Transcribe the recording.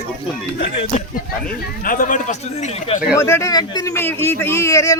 గుర్తుంది కానీ నాతో పాటు ఫస్ట్ మొదటి వ్యక్తిని మీ ఈ ఏరియా.